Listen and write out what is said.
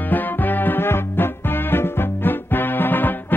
(no speech)